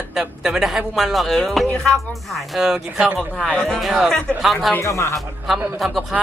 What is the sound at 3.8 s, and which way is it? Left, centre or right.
Speech, centre.